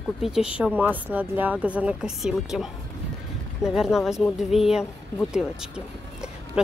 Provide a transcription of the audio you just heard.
Купить еще масло для газонокосилки. Наверное, возьму две бутылочки.